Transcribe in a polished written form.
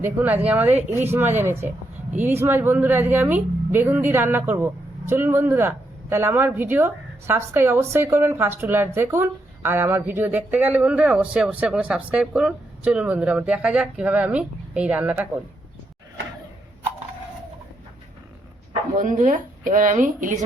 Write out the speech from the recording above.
দেখুন আজকে আমাদের ইলিশ মাছ এনেছে। ইলিশ মাছ বন্ধুরা আজকে আমি বেগুন দিয়ে রান্না করব। চলুন বন্ধুরা, তাহলে আমার ভিডিও সাবস্ক্রাইব অবশ্যই করবেন, first to last দেখুন। আর আমার ভিডিও দেখতে গেলে বন্ধুরা অবশ্যই অবশ্যই আপনাকে সাবস্ক্রাইব করুন। চলুন বন্ধুরা, আমার দেখা যাক কীভাবে আমি এই রান্নাটা করি। বন্ধুরা এবার আমি ইলিশ